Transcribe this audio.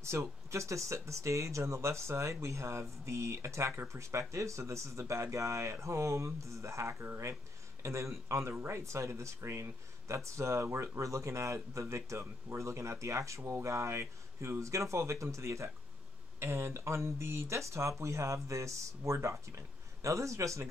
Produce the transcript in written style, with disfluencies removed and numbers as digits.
So just to set the stage, on the left side we have the attacker perspective. So this is the bad guy at home, this is the hacker, right? And then on the right side of the screen, that's we're looking at the victim. We're looking at the actual guy who's going to fall victim to the attack. And on the desktop we have this Word document. Now this is just an